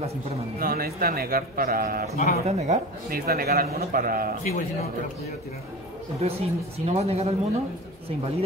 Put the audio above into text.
Las Impermanence. No, necesita negar para. ¿Necesita negar? Necesita negar al mono para. Sí, güey, si no te la pudiera tirar. Entonces, si no va a negar al mono, se invalida.